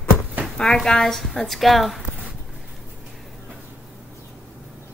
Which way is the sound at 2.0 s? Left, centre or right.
Right.